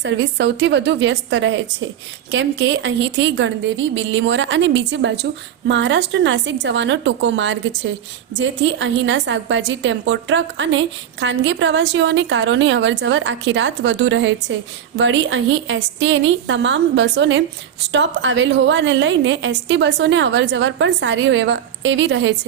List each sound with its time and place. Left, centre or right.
0.0 s a woman's voice: right